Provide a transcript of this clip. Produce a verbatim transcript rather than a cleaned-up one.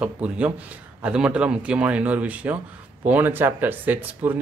புரியும். அது மட்டும் இல்லாமல் முக்கியமான இன்னொரு விஷயம், போன சாப்டர் செட்ஸ் புரிஞ்ச.